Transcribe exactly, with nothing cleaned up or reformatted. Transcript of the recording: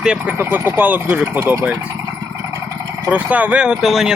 Тип картоплекопалок дуже подобається. Проста виготовлення.